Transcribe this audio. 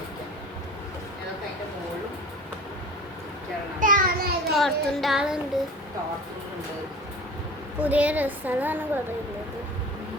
അതൊക്കെ അതിന്റെ മുകളിലും തോർത്തുണ്ടാളുണ്ട്. തോർത്തുണ്ട്. പുതിയ രസമാണ് പറയുന്നത്.